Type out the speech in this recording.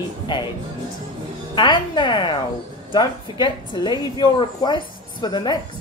End. And now, don't forget to leave your requests for the next